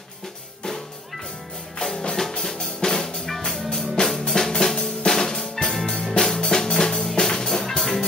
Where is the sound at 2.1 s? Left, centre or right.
Centre.